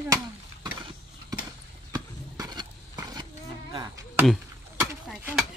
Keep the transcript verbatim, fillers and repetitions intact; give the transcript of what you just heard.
Ừ.